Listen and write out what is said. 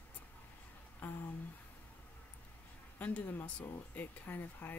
Under the muscle, it kind of hides.